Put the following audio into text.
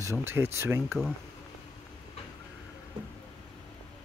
Gezondheidswinkel.